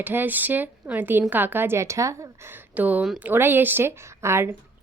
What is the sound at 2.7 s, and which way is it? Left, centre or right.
A woman's voice, right.